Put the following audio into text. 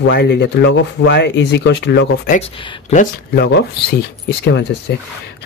y ले लिया, तो log of y is equals to log of x plus log of c, इसके मदद से।